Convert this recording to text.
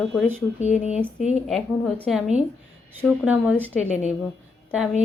করে শুকিয়ে নিয়েছি। এখন হচ্ছে আমি শুকনা মরিচ টেলে নেব। তা আমি